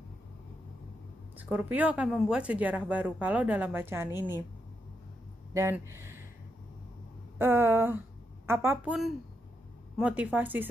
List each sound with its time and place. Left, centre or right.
1.3 s speech: centre
5.5 s speech: centre
7.3 s speech: centre